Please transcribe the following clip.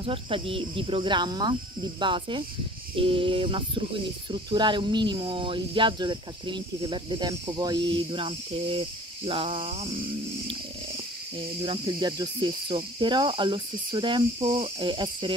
Sorta di programma di base e quindi strutturare un minimo il viaggio, perché altrimenti si perde tempo poi durante il viaggio stesso, però allo stesso tempo essere